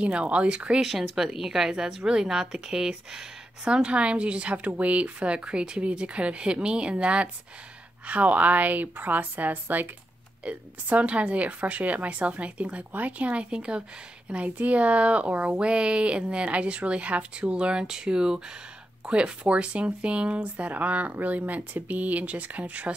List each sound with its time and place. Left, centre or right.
0.0 s speech: centre